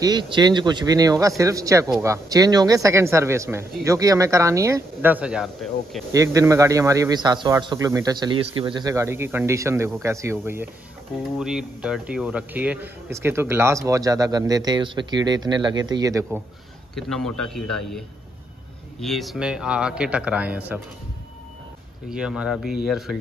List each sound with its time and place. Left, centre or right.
0.0 s speech: centre
6.1 s speech: centre
16.9 s a man's voice: centre
22.1 s a man's voice: centre